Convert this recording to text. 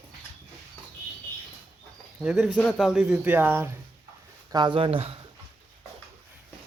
এদের পিছনে তাল দিয়ে দিতে আর কাজ হয় না।